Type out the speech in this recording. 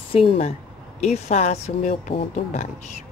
Cima e faço o meu ponto baixo.